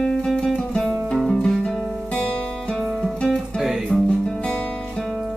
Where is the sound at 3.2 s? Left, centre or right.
Centre.